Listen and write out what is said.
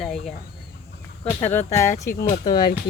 জায়গা, কথা টথা ঠিক মতো আর কি।